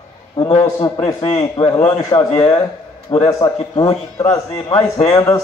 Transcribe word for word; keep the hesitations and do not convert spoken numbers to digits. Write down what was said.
O nosso prefeito Erlânio Xavier, por essa atitude de trazer mais rendas.